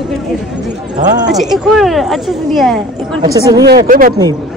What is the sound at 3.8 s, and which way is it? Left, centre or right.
Speech, right.